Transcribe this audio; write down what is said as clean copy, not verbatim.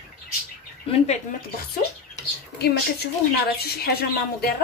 من بعد ما طبختو كما كتشوفوا هنا راه شي حاجة ما مضرة.